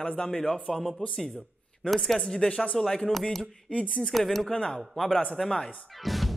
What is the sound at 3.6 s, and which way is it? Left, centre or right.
Speech, left.